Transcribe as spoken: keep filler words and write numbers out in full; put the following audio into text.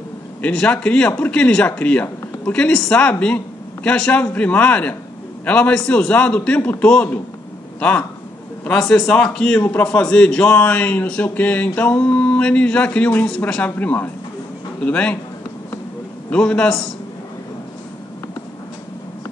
Ele já cria. Por que ele já cria? Porque ele sabe que a chave primária, ela vai ser usada o tempo todo, tá? Para acessar o arquivo, para fazer join, não sei o que. Então ele já cria um índice para a chave primária. Tudo bem? Dúvidas?